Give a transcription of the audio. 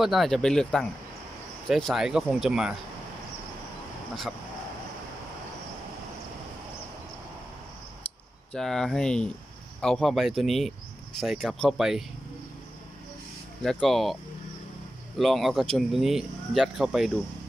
ก็น่าจะไปเลือกตั้ง สายๆก็คงจะมานะครับ จะให้เอาผ้าใบตัวนี้ใส่กลับเข้าไป แล้วก็ ลองเอากันชนตัวนี้ยัดเข้าไปดู